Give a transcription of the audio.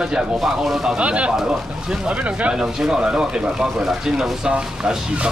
食500块，都投钱500了，来2000块来，我加买包过来，这两三来四。